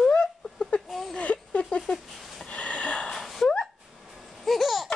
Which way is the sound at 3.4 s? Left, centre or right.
Centre.